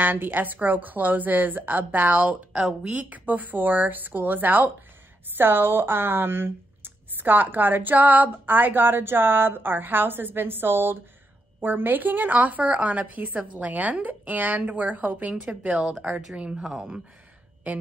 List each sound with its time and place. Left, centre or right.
0.0 s a woman's voice: right
16.5 s speech: centre